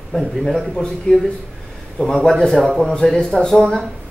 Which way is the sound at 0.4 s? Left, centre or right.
Centre.